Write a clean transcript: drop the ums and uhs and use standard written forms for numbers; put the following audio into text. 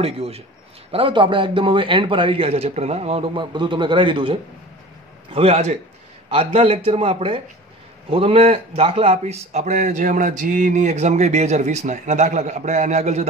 ગયું હશે, બરાબર? તો આપણે એકદમ હવે એન્ડ પર આવી ગયા છે ચેપ્ટરના. આમાં ટૂંકમાં બધું તમને કરાવી દીધું છે. હવે આજના લેક્ચરમાં હું તમને દાખલા આપીશ. આપણે જે હમણાં જીની એક્ઝામ ગઈ 2020ના, એના દાખલા આપણે આને આગળ જે.